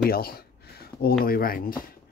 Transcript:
Wheel all the way round.